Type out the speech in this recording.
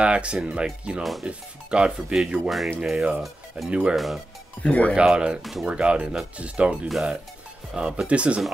And like, you know, if God forbid you're wearing a New Era to work out in, that just don't do that. But this is an